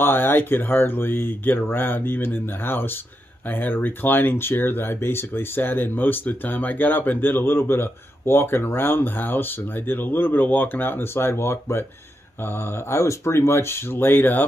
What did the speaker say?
I could hardly get around even in the house. I had a reclining chair that I basically sat in most of the time. I got up and did a little bit of walking around the house, and I did a little bit of walking out on the sidewalk, but I was pretty much laid up.